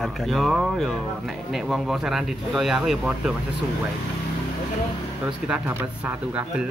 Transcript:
Harganya. Yo yo, nek wong-wong sing ra kaya aku ya padha, Mas, sesuai. Terus kita dapat satu kabel.